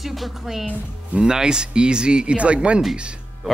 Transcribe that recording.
Super clean. Nice, easy. It's like Wendy's.